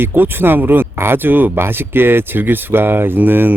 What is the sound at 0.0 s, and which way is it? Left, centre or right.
Speech, right.